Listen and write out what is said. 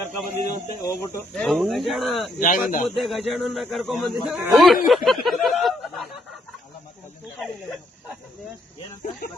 ಕರ್ಕೊಂಡ್ ಬಂದಿದ್ದೀವಂತೆ ಹೋಗ್ಬಿಟ್ಟು. ಗಜಾಣ ಮುದ್ದೆ ಗಜಾಣನ್ನ ಕರ್ಕೊಂಡ್ ಬಂದಿದ್ದ.